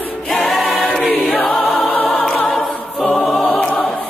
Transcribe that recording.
Carry on, for.